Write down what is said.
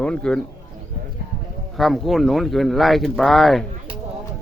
นุนขึ้น ค้ำคูณหนุนขึ้น ไล่ขึ้นไป